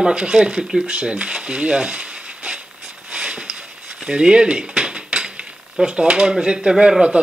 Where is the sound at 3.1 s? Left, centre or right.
Centre.